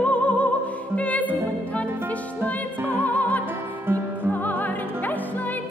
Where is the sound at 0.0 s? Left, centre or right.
Centre.